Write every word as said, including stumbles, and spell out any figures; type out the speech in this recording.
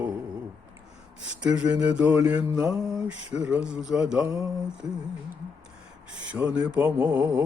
Стежини долі наші розгадати, що не поможе.